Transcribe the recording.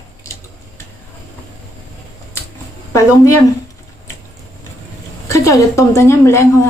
ไปโรงเรียน เขาเจ้าจะต้มแต่ยามมื้อแลงเขา